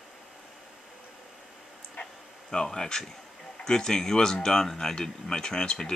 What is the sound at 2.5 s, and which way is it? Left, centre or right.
Speech, centre.